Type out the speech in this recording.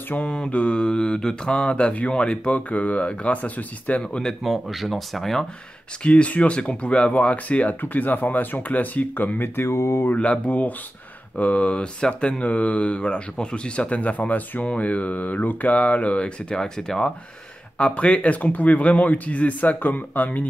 De train, d'avion à l'époque grâce à ce système? Honnêtement, je n'en sais rien. Ce qui est sûr, c'est qu'on pouvait avoir accès à toutes les informations classiques comme météo, la bourse, certaines, voilà, je pense aussi certaines informations locales, etc., etc. Après, est-ce qu'on pouvait vraiment utiliser ça comme un mini